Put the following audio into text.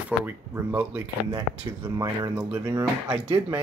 Before we remotely connect to the miner in the living room, I did make